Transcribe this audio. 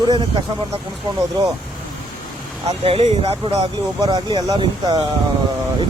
ಇವ್ರೇನಕ್ಕೆ ಕಸ್ಟಮರ್ನ ಕುಣಿಸ್ಕೊಂಡು ಹೋದ್ರು ಅಂತ ಹೇಳಿ ರ್ಯಾಪಿಡೋ ಆಗಲಿ, ಉಬರ್ ಆಗಲಿ ಎಲ್ಲರೂ ಇಂಥ.